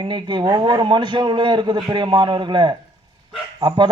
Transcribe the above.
இன்னைக்கு ஒவ்வொரு மனுஷங்களும் இருக்குது பிரியமானவர்களே. அப்பதான்.